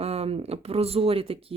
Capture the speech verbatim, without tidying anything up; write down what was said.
Прозорі такі.